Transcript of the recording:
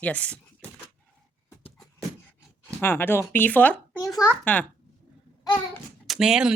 Yes. ആ, അതോ? P four? P four. ആ, നേരെ.